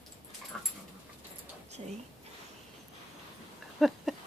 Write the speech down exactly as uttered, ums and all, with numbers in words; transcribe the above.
See?